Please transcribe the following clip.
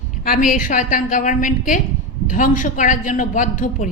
আমি এই শয়তান গভর্নমেন্টকে ধ্বংস করার জন্য বদ্ধপরিকর।